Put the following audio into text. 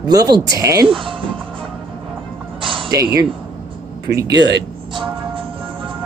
Level 10? Dang, you're pretty good.